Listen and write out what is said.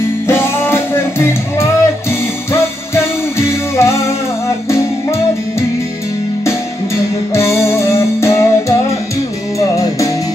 Tak terbit lagi, bahkan bila aku mati, ku berdoa pada Ilahi.